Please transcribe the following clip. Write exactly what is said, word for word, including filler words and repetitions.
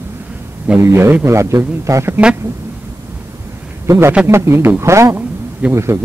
Mà điều dễ mà làm cho chúng ta thắc mắc. Chúng ta thắc mắc những điều khó, nhưng mà thường.